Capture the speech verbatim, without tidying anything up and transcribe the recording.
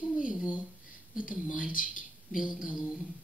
Моего в этом мальчике белоголовом.